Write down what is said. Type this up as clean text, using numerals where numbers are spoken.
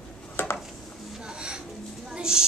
The